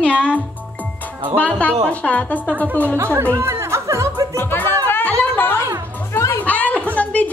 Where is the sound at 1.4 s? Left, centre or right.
Left.